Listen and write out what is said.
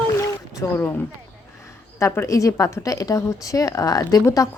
চরম। তারপর এই যে পাথরটা, এটা হচ্ছে দেবতা।